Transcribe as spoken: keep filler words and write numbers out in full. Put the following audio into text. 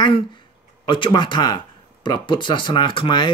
ញឲ្យច្បាស់ថា ព្រះពុទ្ធសាសនាខ្មែរ។